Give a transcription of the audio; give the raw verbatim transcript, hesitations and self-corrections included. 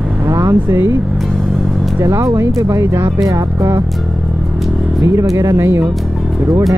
आराम से ही चलाओ वहीं पे भाई जहाँ पे आपका भीड़ वगैरह नहीं हो, रोड है।